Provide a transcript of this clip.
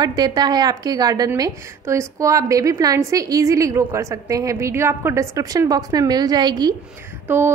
देता है आपके गार्डन में, तो इसको आप बेबी प्लांट से इजीली ग्रो कर सकते हैं। वीडियो आपको डिस्क्रिप्शन बॉक्स में मिल जाएगी। तो।